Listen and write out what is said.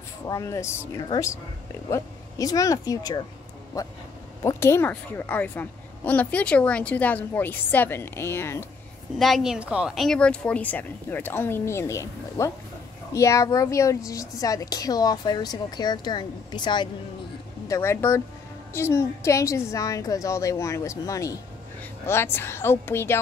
From this universe? Wait, what? He's from the future. What? What game are you from? Well, in the future, we're in 2047, and that game is called Angry Birds 47, where it's only me in the game. Wait, what? Yeah, Rovio just decided to kill off every single character, and besides me, the Red Bird, just changed his design because all they wanted was money. Let's hope we don't.